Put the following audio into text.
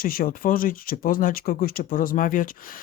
Czy się otworzyć, czy poznać kogoś, czy porozmawiać.